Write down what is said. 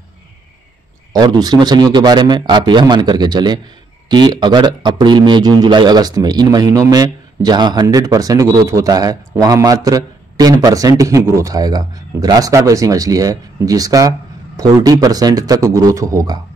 और दूसरी मछलियों के बारे में आप यह मान करके चलें कि अगर अप्रैल में, जून, जुलाई, अगस्त में, इन महीनों में जहां 100% ग्रोथ होता है वहां मात्र 10% ही ग्रोथ आएगा। ग्रास कार्प ऐसी मछली है जिसका 40% तक ग्रोथ होगा।